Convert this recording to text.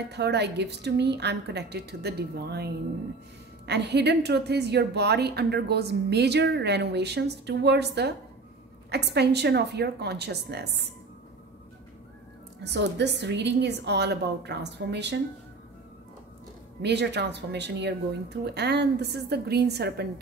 Third eye gives to me. I'm connected to the divine. And hidden truth is your body undergoes major renovations towards the expansion of your consciousness. So this reading is all about transformation, major transformation you're going through. And this is the green serpentine.